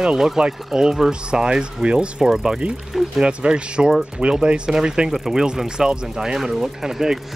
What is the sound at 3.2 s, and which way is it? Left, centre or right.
Speech, right.